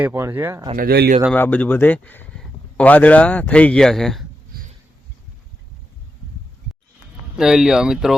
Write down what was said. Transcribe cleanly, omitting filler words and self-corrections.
પણ છે. અને જોઈ લ્યો તમે, આ બાજુ બધે વાદળા થઈ ગયા છે. જોઈ લ્યો મિત્રો.